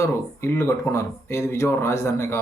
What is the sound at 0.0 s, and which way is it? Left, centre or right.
A man's voice, left.